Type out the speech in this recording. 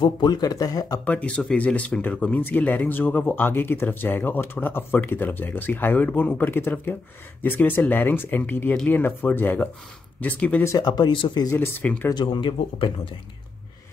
वो पुल करता है अपर इसोफेजियल स्फिंक्टर को। मींस ये लैरिंग्स जो होगा वो आगे की तरफ जाएगा और थोड़ा अपवर्ड की तरफ जाएगा। सी हायोइड बोन ऊपर की तरफ गया, जिसकी वजह से लैरिंग्स anteriorly and upward जाएगा, जिसकी वजह से अपर इसोफेजियल स्फिंक्टर जो होंगे वो ओपन हो जाएंगे।